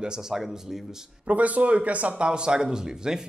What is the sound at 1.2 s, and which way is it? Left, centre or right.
Speech, right.